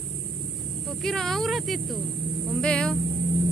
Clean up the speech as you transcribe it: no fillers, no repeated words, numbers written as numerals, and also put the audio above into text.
Kau kira aurat itu, Om Beo?